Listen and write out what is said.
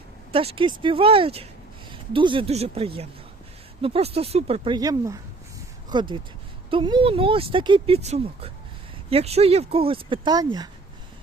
Пташки співають, дуже-дуже приємно. Ну просто супер приємно ходити. Тому, ну, ось такий підсумок. Якщо є в когось питання,